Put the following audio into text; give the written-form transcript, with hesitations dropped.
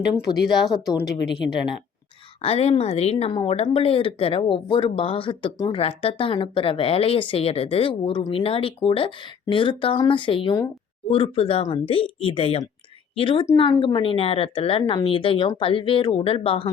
புதிதாக தோன்றி விடுகின்றன. அதே மாதிரி நம்ம உடம்புல இருக்கிற ஒவ்வொரு பாகத்துக்கும் ரத்தத்தை அனுப்புகிற வேலையை செய்கிறது, ஒரு வினாடி கூட நிறுத்தாமல் செய்யும் உறுப்பு தான் இதயம். 24 மணி நேரத்தில் நம் இதயம் பல்வேறு உடல் பாகங்கள்.